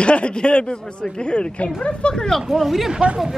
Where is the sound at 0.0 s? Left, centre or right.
Left.